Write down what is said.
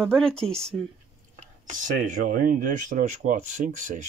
Baratíssimo. 6, ó, 1, 2, 3, 4, 5, 6.